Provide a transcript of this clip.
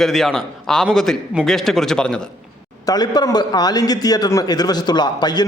കരുതിയാണ് ആമുഖത്തിൽ മുകേഷിനെ കുറിച്ച് പറഞ്ഞത്. തളിപ്പറമ്പ് ആലിങ്കി തിയേറ്ററിന് എതിർവശത്തുള്ള.